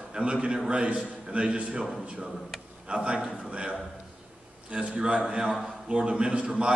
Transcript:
and looking at race, and they just help each other. I thank you for that. I ask you right now, Lord, to minister